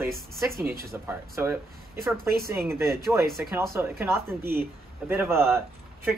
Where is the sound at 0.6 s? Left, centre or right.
Right.